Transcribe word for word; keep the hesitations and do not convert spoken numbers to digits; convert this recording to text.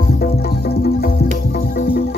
(no speech)